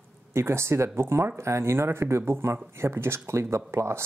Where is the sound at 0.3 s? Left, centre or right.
Right.